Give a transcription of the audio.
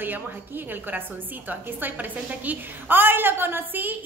Digamos aquí en el corazoncito, aquí estoy presente aquí. Hoy lo conocí.